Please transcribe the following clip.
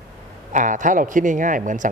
ถ้าเราคิดง่ายๆเหมือนสัง